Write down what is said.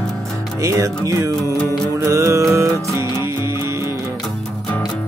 In unity.